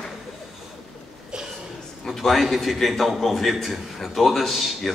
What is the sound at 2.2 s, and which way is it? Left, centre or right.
A man's voice, centre.